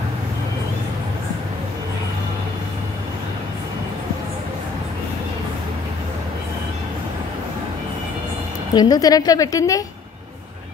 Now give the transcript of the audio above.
ఎందుకు తినట్లే పెట్టింది?